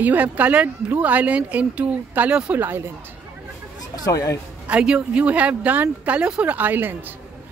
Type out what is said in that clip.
You have colored Blue Island into colorful island. Sorry, You have done colorful island.